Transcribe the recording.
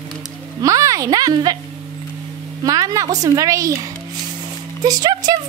Mime, that was some very destructive.